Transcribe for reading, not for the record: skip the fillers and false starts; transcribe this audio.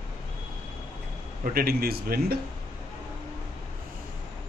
Rotating this bend.